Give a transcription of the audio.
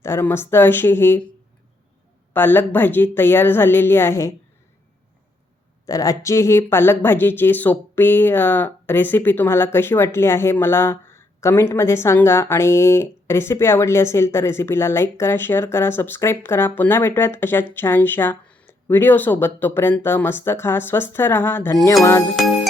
तर मस्त अशी ही पालक भाजी तयार झालेली आहे. तर आजची ही पालक भाजीची सोपी रेसिपी तुम्हाला कशी वाटली आहे मला कमेंटमध्ये सांगा आणि रेसिपी आवडली असेल तर रेसिपीला लाईक करा, शेअर करा, सबस्क्राईब करा. पुन्हा भेटूयात अशा छानशा व्हिडिओसोबत. तोपर्यंत मस्त खा, स्वस्थ रहा. धन्यवाद.